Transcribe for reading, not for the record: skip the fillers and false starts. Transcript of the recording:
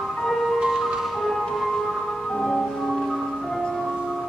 (no speech)